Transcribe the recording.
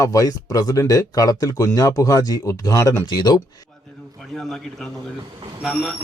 Vice president കളത്തിൽ കുഞ്ഞാപ്പു ഹാജി ഉദ്ഘാടനം ചെയ്തു. പണി നന്നാക്കി എടുക്കണം എന്നുള്ളൊരു.